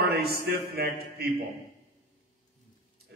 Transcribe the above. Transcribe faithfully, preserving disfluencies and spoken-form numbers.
Art a stiff-necked people.